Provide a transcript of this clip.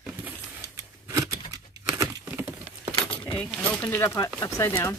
Okay, I opened it up upside down.